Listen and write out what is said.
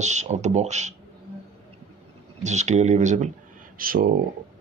Of the box. This is clearly visible. So.